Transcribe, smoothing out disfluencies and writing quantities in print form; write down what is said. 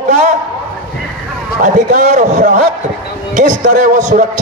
का अधिकार और हक किस तरह वो सुरक्षित।